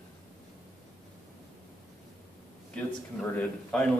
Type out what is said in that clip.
Gets converted finally.